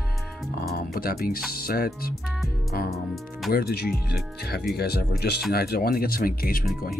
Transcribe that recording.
With that being said, where did you have you guys ever just, you know, I want to get some engagement going.